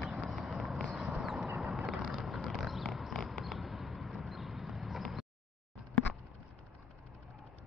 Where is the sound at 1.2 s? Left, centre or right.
Centre.